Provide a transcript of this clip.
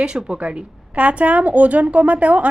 বেশ উপকারী। কাঁচা আম ওজন কমাতেও।